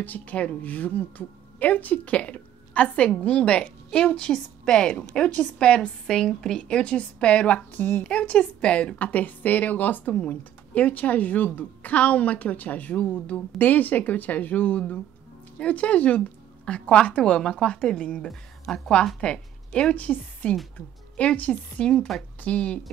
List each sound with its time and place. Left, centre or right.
0.0 s a woman's voice: left
6.0 s a woman's voice: centre
6.6 s a woman's voice: left
7.7 s speech: left
8.0 s a woman's voice: left
15.6 s a woman's voice: left
18.7 s a woman's voice: centre
19.9 s a woman's voice: left